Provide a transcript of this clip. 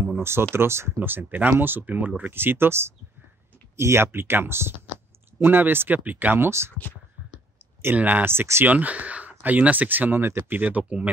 Nosotros nos enteramos, supimos los requisitos y aplicamos. Una vez que aplicamos, en la sección, hay una sección donde te pide documentos.